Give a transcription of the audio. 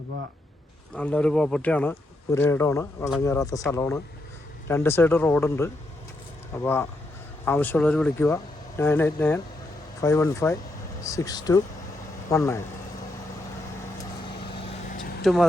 അപ്പോൾ നല്ലൊരു പ്രോപ്പർട്ടിയാണ്, പുരയിടമാണ്, വെള്ളം കയറാത്ത സ്ഥലമാണ്. രണ്ട് സൈഡ് റോഡുണ്ട്. അപ്പോൾ ആവശ്യമുള്ളവർ വിളിക്കുക. 9895156219. ചുറ്റും.